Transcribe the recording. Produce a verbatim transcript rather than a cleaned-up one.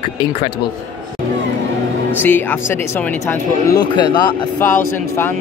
Incredible. See, I've said it so many times, but look at that, a thousand fans.